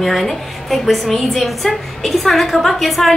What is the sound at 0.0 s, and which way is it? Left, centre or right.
A woman's voice, centre.